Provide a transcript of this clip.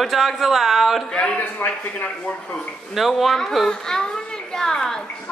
No dogs allowed. Daddy doesn't like picking up warm poop. No warm poop. I want a dog.